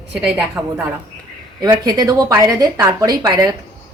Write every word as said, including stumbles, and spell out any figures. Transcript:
সেটাই দেখাবো, দাঁড়াও। এবার খেতে দেবো পায়রাদের, তারপরেই পায়রা।